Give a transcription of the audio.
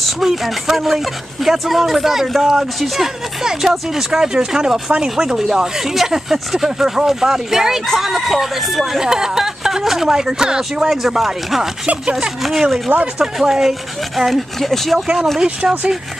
Sweet and friendly, gets along with other dogs. Chelsea describes her as kind of a funny, wiggly dog. She just, her whole body very wags. Comical, this one. Yeah. She doesn't wag her tail, she wags her body, huh? She just really loves to play. And is she okay on a leash, Chelsea?